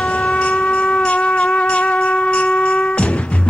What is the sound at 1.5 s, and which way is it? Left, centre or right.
Wind instrument, left.